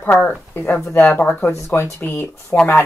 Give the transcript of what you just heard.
Part of the barcodes is going to be formatted.